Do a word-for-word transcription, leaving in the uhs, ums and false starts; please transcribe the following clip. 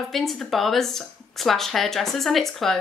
I've been to the barbers slash hairdressers and it's closed.